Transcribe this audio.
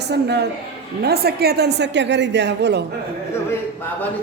ન શક્ય હતા ને શક્ય કરી દે, બોલો. બાબાની.